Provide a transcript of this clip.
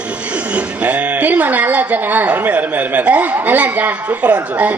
திரும்ப நல்லா இருந்துச்சாண்ணா? அருமை அருமை அருமை. நல்லா இருந்துச்சா? சூப்பரா இருந்துச்சு.